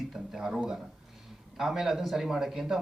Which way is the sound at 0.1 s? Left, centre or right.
Centre.